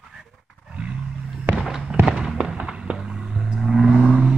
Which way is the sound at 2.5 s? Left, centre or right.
Centre.